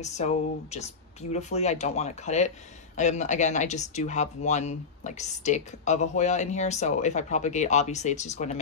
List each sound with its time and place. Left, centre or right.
0.0 s speech: centre